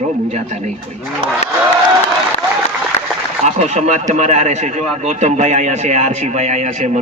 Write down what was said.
મૂંઝાતા નહીં કોઈ. આખો સમાજ તમારા હારે છે. જો આ ગૌતમભાઈ અહીંયા છે, આરસીભાઈ અહીંયા છે.